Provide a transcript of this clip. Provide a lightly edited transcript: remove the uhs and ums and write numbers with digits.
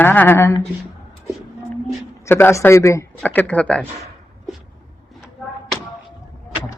Sa taas tayo, be. Akyat ka sa taas.